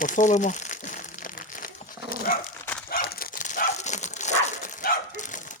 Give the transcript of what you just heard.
Посолимо.